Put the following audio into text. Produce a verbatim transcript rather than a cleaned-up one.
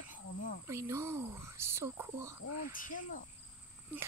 跑呢。 I know, so cool. 哦天呐！你。